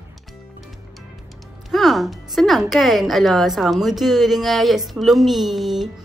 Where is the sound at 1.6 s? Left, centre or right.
Centre.